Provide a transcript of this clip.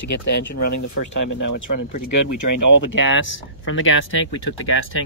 To get the engine running the first time, and now it's running pretty good. We drained all the gas from the gas tank. We took the gas tank.